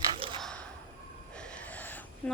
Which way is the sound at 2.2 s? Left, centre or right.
Centre.